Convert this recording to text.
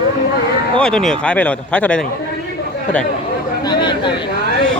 โอ้ยตัวนี้ขายไปแล้วขายเท่าไหร่ตัวนี้เท่าไหร่